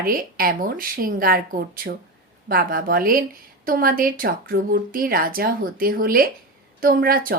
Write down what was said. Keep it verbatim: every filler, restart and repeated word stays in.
এমন শৃঙ্গার করছো। বাবা বলেন, তোমাদের চক্রবর্তী রাজা হতে হলে তোমরা।